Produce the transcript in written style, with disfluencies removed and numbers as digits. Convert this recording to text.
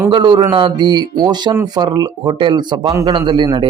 ಮಂಗಳೂರಿನ the ocean pearl hotel ಸಭಾಂಗಣದಲ್ಲಿ ನಡೆಯಲಿದೆ.